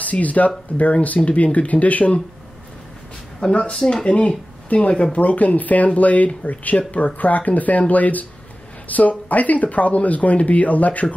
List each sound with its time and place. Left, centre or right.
0.0 s speech: left
3.4 s speech: left
5.2 s speech: left